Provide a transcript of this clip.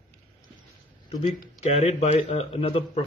To be carried by another.